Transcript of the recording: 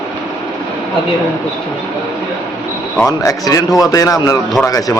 আগে এরকম করছে না। অন অ্যাক্সিডেন্ট হওয়াতে না আপনার ধরা খাইছে।